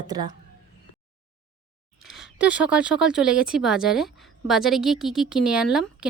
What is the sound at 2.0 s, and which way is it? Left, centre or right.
Speech, centre.